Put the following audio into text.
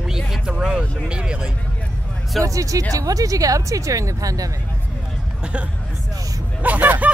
We hit the road immediately. So what did you do? What did you get up to during the pandemic? Yeah.